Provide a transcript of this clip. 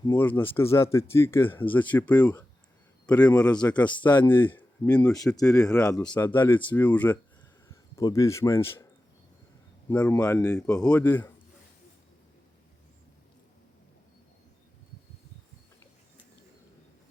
Можна сказати, тільки зачепив приморозок останній, мінус 4 градуса, а далі цвів уже по більш-менш нормальній погоді.